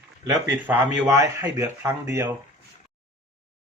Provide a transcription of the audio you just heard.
แล้วปิดฝามีไว้ให้เดือดครั้งเดียว